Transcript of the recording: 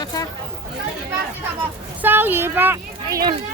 收200，哎呀！